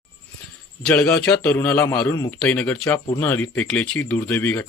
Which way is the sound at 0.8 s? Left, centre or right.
Centre.